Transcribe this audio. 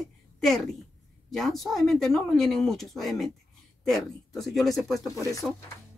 Terry, ¿ya? Suavemente, no lo llenen mucho, suavemente. Terry. Entonces yo les he puesto por eso.